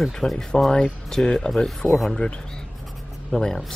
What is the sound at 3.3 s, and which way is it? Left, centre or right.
Speech, centre.